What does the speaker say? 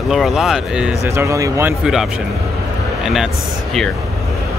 Lower Lot is there's only one food option, and that's here.